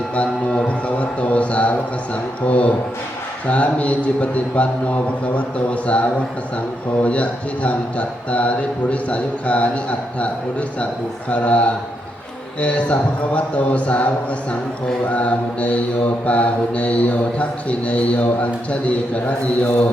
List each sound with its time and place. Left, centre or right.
0.1 s mantra: centre
15.1 s mantra: left